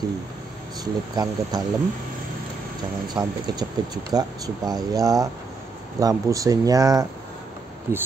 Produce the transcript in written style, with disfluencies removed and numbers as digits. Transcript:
Diselipkan ke dalam, jangan sampai kejepit juga supaya lampu seinnya bisa.